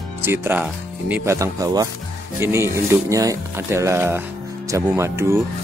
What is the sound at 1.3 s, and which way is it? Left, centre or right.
Speech, right.